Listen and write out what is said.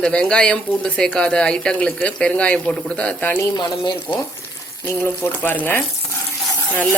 இந்த வெங்காயம் பூண்டு சேர்க்காத ஐட்டங்களுக்கு பெருங்காயம் போட்டு கொடுத்தா தனி மணமே இருக்கும். நீங்களும் போட்டு பாருங்கள். நல்லா.